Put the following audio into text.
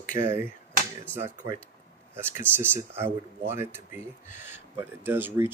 Okay. I mean, it's not quite as consistent I would want it to be, but it does reach.